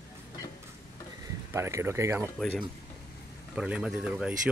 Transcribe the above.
Para que no caigamos pues en problemas de drogadicción.